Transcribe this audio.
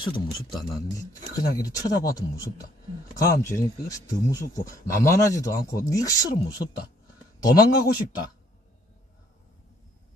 있어도 무섭다. 난 그냥 이렇게 쳐다봐도 무섭다. 가음 지르니까 더 무섭고 만만하지도 않고 닉스로 무섭다. 도망가고 싶다.